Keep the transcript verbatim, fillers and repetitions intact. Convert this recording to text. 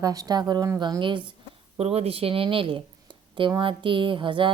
काष्ठा करून गंगेस पूर्व दिशेने नेले. तेव्हा ती हजार.